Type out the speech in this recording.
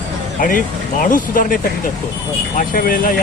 आणि माणूस सुधारण्यासाठी नसतो. अशा वेळेला या.